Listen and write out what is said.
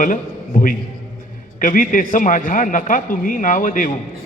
भोई. कवितेस माझ्या नका तुम्ही नाव देऊ.